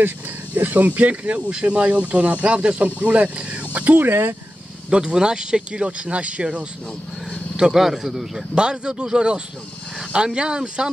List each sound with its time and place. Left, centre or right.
0.6 s speech: right
4.1 s speech: right
4.8 s a man's voice: centre
8.5 s speech: centre